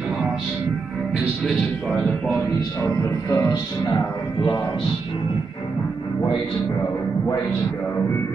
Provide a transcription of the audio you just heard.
Past is littered by the bodies of the first now last. Way to go, way to go.